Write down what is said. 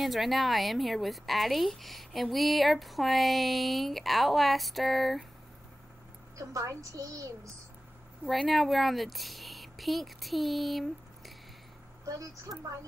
Right now I am here with Addie, and we are playing Outlaster. Combine teams. Right now we're on the pink team. But it's combining.